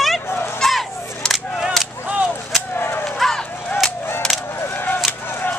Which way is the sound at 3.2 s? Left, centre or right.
Centre.